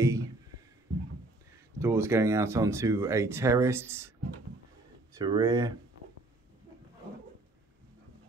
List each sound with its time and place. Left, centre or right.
0.0 s a sound: centre
1.7 s speech: centre
5.2 s speech: centre